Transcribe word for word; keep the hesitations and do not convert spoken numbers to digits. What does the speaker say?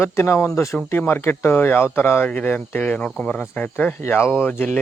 ಇವತ್ತಿನ ಒಂದು ಶುಂಠಿ ಮಾರ್ಕೆಟ್ ಯಾವ ಥರ ಆಗಿದೆ ಅಂತೇಳಿ ನೋಡ್ಕೊಂಬರೋಣ ಸ್ನೇಹಿತರೆ. ಯಾವ ಜಿಲ್ಲೆ.